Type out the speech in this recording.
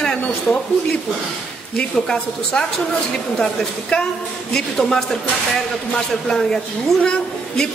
Ενός τόπου λείπουν. Λείπει ο κάθετος άξονας, λείπουν τα αρδευτικά, λείπει το master plan, τα έργα του master plan για τη Μούνα, λείπουν.